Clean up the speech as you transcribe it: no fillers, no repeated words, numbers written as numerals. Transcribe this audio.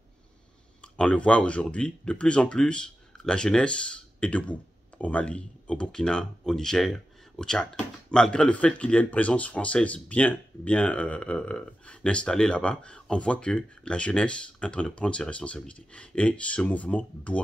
On le voit aujourd'hui, de plus en plus, la jeunesse est debout au Mali, au Burkina, au Niger, au Tchad. Malgré le fait qu'il y a une présence française bien, bien installée là-bas, on voit que la jeunesse est en train de prendre ses responsabilités. Et ce mouvement doit